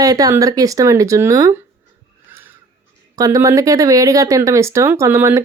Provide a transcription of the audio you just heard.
అయితే అందరికీ ఇష్టం అండి జున్ను. కొంతమందికి అయితే వేడిగా తినటం ఇష్టం, కొంతమందికి.